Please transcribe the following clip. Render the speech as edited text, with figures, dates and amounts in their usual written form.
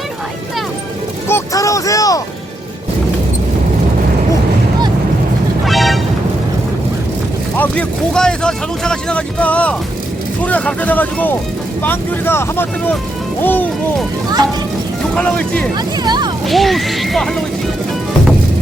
꼭 타러 오세요. 오. 아, 위에 고가에서 자동차가 지나가니까 소리가 갑자기 나가지고 빵규리가 하마터면 오우 뭐 욕하려고 했지? 아니에요. 오우 씨발 하려고 했지.